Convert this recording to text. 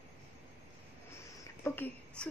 Okay, so.